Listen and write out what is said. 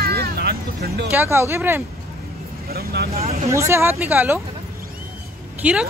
नान तो ठंडे। क्या खाओगे इब्राहिम? मुंह से हाथ निकालो। खीरा।